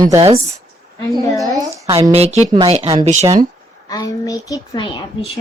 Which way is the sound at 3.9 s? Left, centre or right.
Centre.